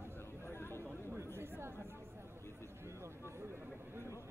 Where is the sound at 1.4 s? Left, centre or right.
Right.